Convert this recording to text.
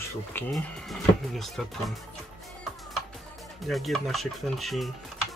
Śrubki. Niestety, jak jedna się kręci,